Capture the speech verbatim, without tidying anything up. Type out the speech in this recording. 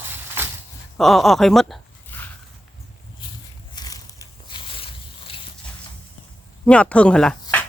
เอาออกออกให้หมด ยอดเทิงหั่นล่ะ